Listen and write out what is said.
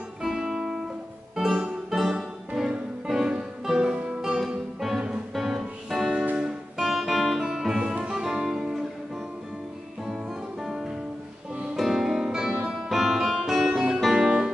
(no speech)